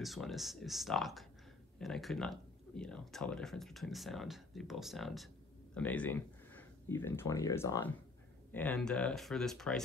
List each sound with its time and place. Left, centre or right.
0.0 s speech: centre